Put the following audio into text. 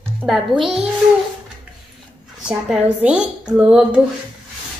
Babuíno, Chapeuzinho, Lobo.